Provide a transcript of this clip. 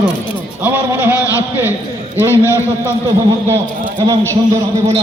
আমার মনে হয় আজকে এই ম্যাচ অত্যন্ত উপভোগ্য এবং সুন্দর হবে বলে।